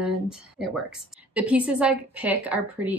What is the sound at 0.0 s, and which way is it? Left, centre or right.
Speech, centre.